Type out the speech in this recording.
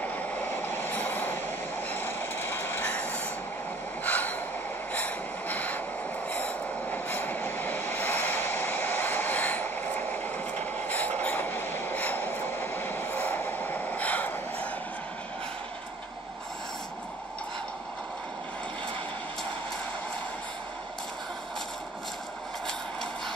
(no speech)